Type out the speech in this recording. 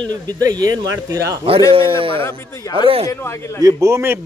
ನೀವು ಬಿದ್ದರೆ ಏನ್ ಮಾಡ್ತೀರಾ? ಅರೆ, ಈ ಭೂಮಿ.